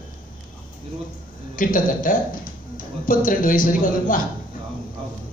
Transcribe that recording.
கிட்டத்தட்ட 32 வயசு வரைக்கும் வந்துருமா?